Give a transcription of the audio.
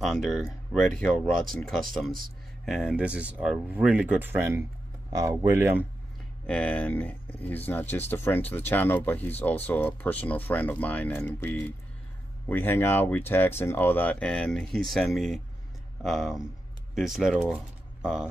Under Redhill Rods and Customs. And this is our really good friend, William. And he's not just a friend to the channel, but he's also a personal friend of mine. And we hang out, we text and all that. And he sent me this little